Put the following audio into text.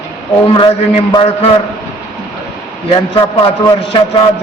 ओमराजे निंबाळकर यांचा 5 वर्षाचा.